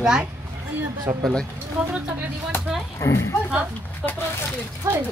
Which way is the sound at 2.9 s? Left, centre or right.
Left.